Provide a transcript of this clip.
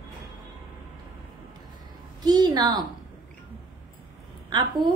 কি নাম আপু?